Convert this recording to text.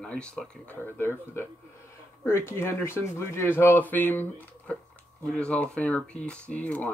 Nice looking card there for the Rickey Henderson Blue Jays Hall of Fame, Blue Jays Hall of Famer PC.